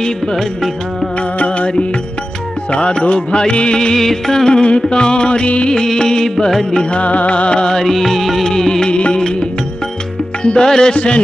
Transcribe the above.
बलिहारी, साधु भाई संतोरी बलिहारी। दर्शन।